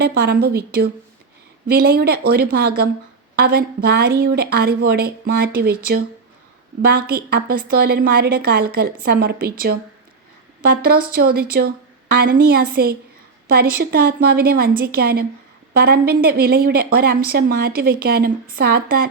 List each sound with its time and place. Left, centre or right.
0.0 s a woman's voice: right
11.1 s a woman's voice: right